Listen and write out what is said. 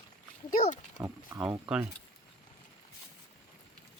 Hauv koj.